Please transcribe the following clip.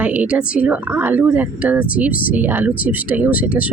আর এটা ছিল আলুর একটা চিপস, সেই আলু চিপসটাকেও সেটা।